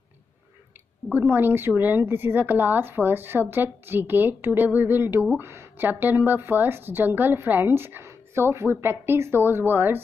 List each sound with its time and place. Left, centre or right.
1.1 s a woman's voice: right